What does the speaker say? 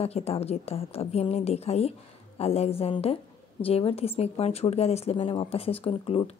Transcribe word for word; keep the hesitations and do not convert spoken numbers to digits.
का खिताब जीता है? तो अभी हमने देखा ये अलेक्जेंडर जेवर थी, इसमें एक पॉइंट छूट गया था इसलिए मैंने वापस इसको इंक्लूड।